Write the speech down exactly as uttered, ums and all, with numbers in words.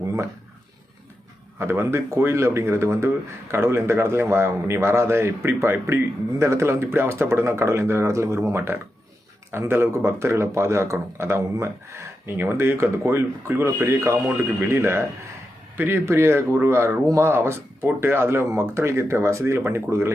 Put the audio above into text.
உண்மை. அது வந்து கோயில் அப்படிங்கிறது வந்து கடவுள் எந்த காலத்துலையும் வ நீ வராத, இப்படி ப இப்படி இந்த இடத்துல வந்து இப்படி அவஸ்தைப்படுதுன்னா கடவுள் எந்த காலத்துலையும் விரும்ப மாட்டார். அந்த அளவுக்கு பக்தர்களை பாதுகாக்கணும், அதான் உண்மை. நீங்கள் வந்து அந்த கோயிலுக்குள்ள பெரிய காம்பவுண்டுக்கு வெளியில் பெரிய பெரிய ஒரு ரூமாக அவஸ் போட்டு அதில் பக்தர்களுக்கு ஏற்ற வசதிகளை பண்ணி கொடுக்குறதுல.